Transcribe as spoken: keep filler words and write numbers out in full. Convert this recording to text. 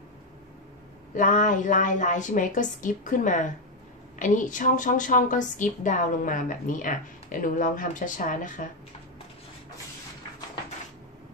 line line line ใช่ไหมก็ skip ขึ้นมา อันนี้ช่องช่องช่องก็ skip down ลงมาแบบนี้อ่ะ เดี๋ยวหนูลองทำช้าๆนะคะ